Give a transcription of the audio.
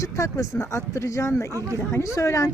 Taklasını attıracağınla ilgili hani söylenti.